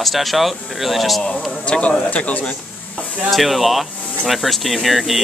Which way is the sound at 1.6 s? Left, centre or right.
Left.